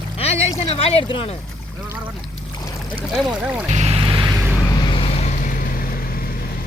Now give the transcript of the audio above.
ஆ சரி சார், நான் வாளி எடுத்துருவானே. வேகமா வேகமா.